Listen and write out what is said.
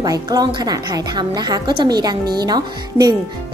ไหวกล้องขณะถ่ายทำนะคะ ก็จะมีดังนี้เนาะ 1.